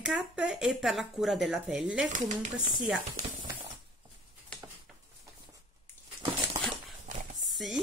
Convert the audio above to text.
Make up e per la cura della pelle, comunque sia. Sì.